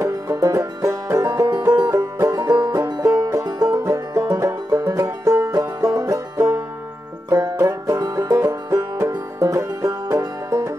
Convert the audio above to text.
(no speech)